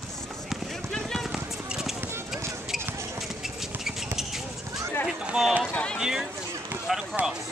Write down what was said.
Hit the ball here, cut across.